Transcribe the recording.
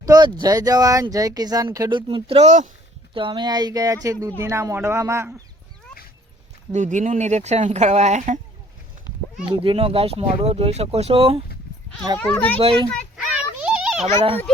તો જય જવાન જય કિસાન ખેડૂત મિત્રો. તો અમે આવી ગયા છે દૂધીના મોડવામાં દૂધીનું નિરીક્ષણ કરવા. દૂધીનો ઘાસ મોડવો જોઈ શકો છો. આ કુલદીપભાઈ, આ બધા.